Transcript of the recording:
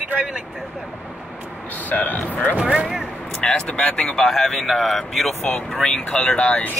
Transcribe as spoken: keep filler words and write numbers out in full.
Driving like this. Shut up, bro. For real, yeah. That's the bad thing about having uh, beautiful green colored eyes.